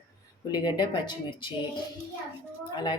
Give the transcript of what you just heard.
ఉల్లిగడ్డ, పచ్చిమిర్చి, అలాగే.